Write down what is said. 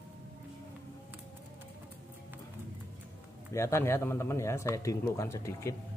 Kelihatan ya teman-teman ya, saya dingklukkan sedikit.